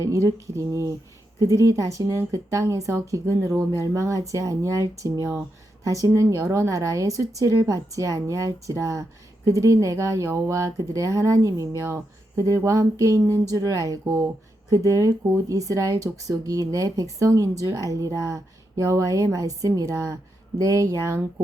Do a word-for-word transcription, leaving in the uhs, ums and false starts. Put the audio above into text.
일으키리니 그들이 다시는 그 땅에서 기근으로 멸망하지 아니할지며 다시는 여러 나라의 수치를 받지 아니할지라. 그들이 내가 여호와 그들의 하나님이며 그들과 함께 있는 줄을 알고 그들 곧 이스라엘 족속이 내 백성인 줄 알리라. 여호와의 말씀이라. 내 양.